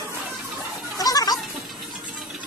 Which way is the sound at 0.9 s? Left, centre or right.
Left.